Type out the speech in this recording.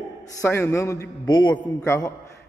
Sai andando de boa com o carro.